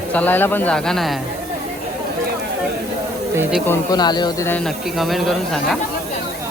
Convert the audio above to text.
चालायला पण जागा नाही आहे. तर इथे कोण कोण आले होते त्यांनी नक्की कमेंट करून सांगा.